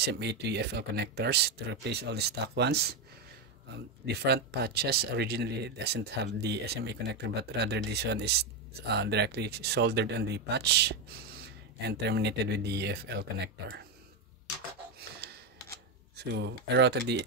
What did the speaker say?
SMA to UFL connectors to replace all the stock ones. The front patches originally doesn't have the SMA connector, but rather this one is directly soldered on the patch and terminated with the UFL connector. So I routed the